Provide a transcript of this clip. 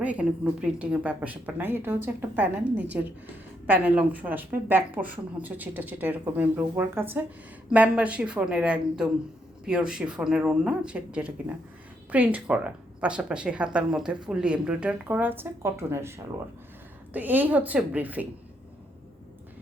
এখানে কোনো প্রিন্টিংয়ের ব্যাপার স্যাপার নাই। এটা হচ্ছে একটা প্যানেল, নিচের প্যানেল অংশ আসবে। ব্যাক পোর্শন হচ্ছে ছিটা ছিটা এরকম এমব্রো ওয়ার্ক আছে। মেম্বার শিফনের একদম পিওর শিফনের ওড়না, যেটা কিনা প্রিন্ট করা, পাশাপাশি হাতার মধ্যে ফুললি এমব্রয়ডার্ড করা আছে, কটনের সালোয়ার। তো এই হচ্ছে ব্রিফিং।